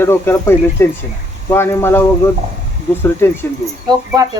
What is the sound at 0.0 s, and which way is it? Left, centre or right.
Speech, centre.